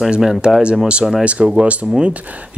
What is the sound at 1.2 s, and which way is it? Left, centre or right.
Speech, right.